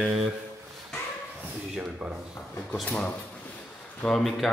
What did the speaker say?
Ježiš, já vypadám jak kosmonaut. Velmi.